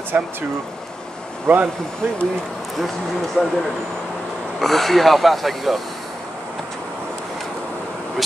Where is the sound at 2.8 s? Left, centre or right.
Centre.